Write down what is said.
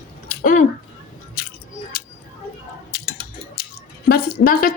Bakit?